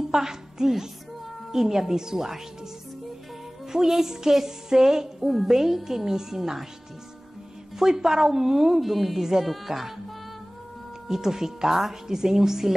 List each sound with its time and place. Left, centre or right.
0.1 s a woman's voice: centre
3.7 s a woman's voice: centre
7.8 s a woman's voice: centre
11.1 s a woman's voice: centre